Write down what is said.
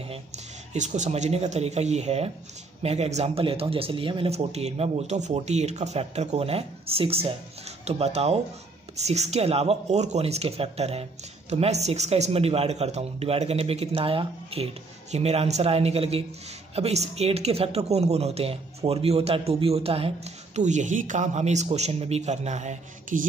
हैं। इसको समझने का तरीका ये है, मैं एक एग्जांपल लेता हूँ। जैसे लिया मैंने 48, मैं बोलता हूँ 48 का फैक्टर कौन है, 6 है। तो बताओ 6 के अलावा और कौन इसके फैक्टर हैं। तो मैं 6 का इसमें डिवाइड करता हूँ, डिवाइड करने पे कितना आया, 8। ये मेरा आंसर आया निकल के। अब इस 8 के फैक्टर कौन कौन होते हैं, 4 भी होता है, 2 भी होता है। तो यही काम हमें इस क्वेश्चन में भी करना है कि ये।